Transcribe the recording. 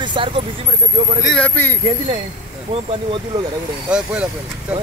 सारको बिजी मनीस, देव बरें. Live happy. हें दिलें पंप आनी हो दिलो घरा कडेन. हय, पळयला पळयला. चल.